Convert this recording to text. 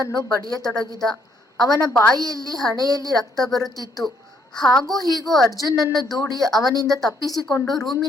ಬಡಿಯತೊಡಗಿದ. ಅವನ ಬಾಯಿಯಲ್ಲಿ, ಹಣೆಯಲ್ಲಿ ರಕ್ತ ಬರುತ್ತಿತ್ತು. ಹಾಗೋ ಹೀಗೋ ಅರ್ಜುನ್ನನ್ನು ದೂಡಿ ಅವನಿಂದ ತಪ್ಪಿಸಿಕೊಂಡು ರೂಮಿನ.